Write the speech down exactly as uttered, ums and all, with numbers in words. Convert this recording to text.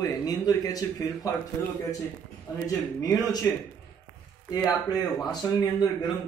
એની અંદર કે છે ફેરફાર થયો કે છે. અને જે મીણ છે એ આપણે વાસણની અંદર ગરમ.